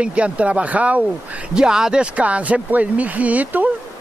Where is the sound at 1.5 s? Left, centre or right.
Centre.